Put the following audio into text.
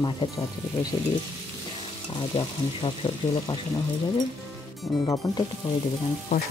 মাছের চচ্চড়ি বসিয়ে দিয়েছি। আর যখন সব সবজিগুলো কষানো হয়ে যাবে, লবণটা একটু পরে দেবো, কারণ কষানো।